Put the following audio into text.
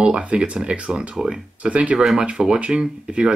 I think it's an excellent toy. So thank you very much for watching. If you guys